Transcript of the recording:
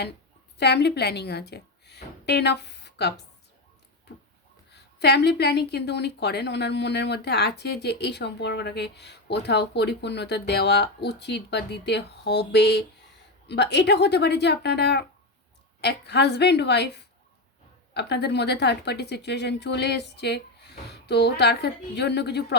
Family planning আছে, Ten of Cups, family planning কিন্তু উনি করেন। ওনার মনের মধ্যে আছে যে এই সম্পর্কটাকে কোথাও পরিপূর্ণতা দেওয়া উচিত বা দিতে হবে, বা এটা হতে পারে যে আপনারা এক হাজব্যান্ড ওয়াইফ, আপনাদের মধ্যে third party situation চলে এসছে, তো তার জন্য কিছু।